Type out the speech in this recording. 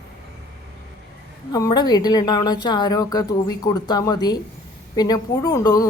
നമ്മുടെ വീട്ടിലുണ്ടാവുന്ന ചാരമൊക്കെ തൂവി കൊടുത്താൽ മതി. പിന്നെ പുഴു ഉണ്ടോ എന്ന്.